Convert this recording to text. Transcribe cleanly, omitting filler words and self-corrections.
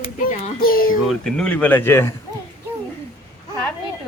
இப்போ ஒரு தின்னுக்குழி போலாச்சே.